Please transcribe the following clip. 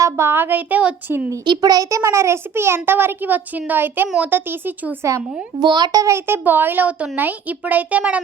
బాగా అయితే వచ్చింది. ఇప్పుడైతే మన రెసిపీ ఎంత వరకు వచ్చిందో అయితే మూత తీసి చూసాము. వాటర్ అయితే బాయిల్ అవుతున్నాయి. ఇప్పుడైతే మనం